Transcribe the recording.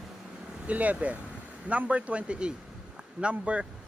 11, number 28, number